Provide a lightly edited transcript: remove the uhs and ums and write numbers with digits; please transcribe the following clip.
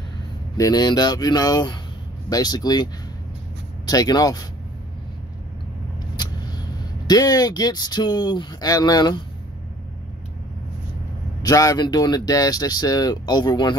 Then end up, you know, basically taking off. Then gets to Atlanta, driving, doing the dash. They said over 100.